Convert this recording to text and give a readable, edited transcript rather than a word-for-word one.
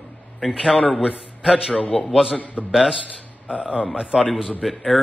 Encounter with Petra, what wasn't the best. I thought he was a bit arrogant.